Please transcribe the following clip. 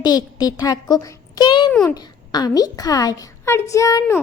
দেখতে থাকো কেমন আমি খাই। আর জানো।